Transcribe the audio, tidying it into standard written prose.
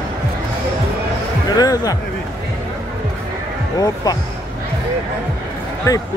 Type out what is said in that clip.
Beleza? Opa! Tem.